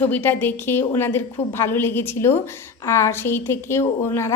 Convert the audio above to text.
ছবিটা দেখে ওনাদের খুব ভালো লেগেছিল, আর সেই থেকে ওনারা।